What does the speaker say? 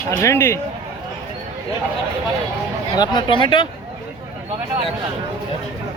আর ভেন্ডি? আর আপনার টমেটো?